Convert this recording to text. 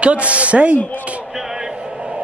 God's sake.